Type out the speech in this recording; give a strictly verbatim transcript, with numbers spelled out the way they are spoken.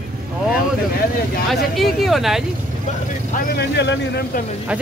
ओ अच्छा, ये की होना है जी? खाने नहीं जी, अल्लाह नी नेमत है जी। अच्छा।